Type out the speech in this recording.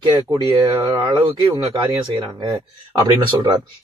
கூடிய அளவுக்கு இவங்க காரியம் செய்யறாங்க அப்படின்னு சொல்றார்.